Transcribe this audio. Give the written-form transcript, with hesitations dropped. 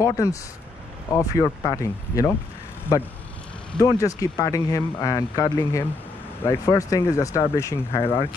Importance of your patting, but don't just keep patting him and cuddling him, right? First thing is establishing hierarchy.